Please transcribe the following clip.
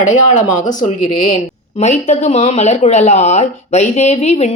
அடையாளமாக சொல்கிறேன். மைத்தகு மா மலர்குழலாய் வைதேவி.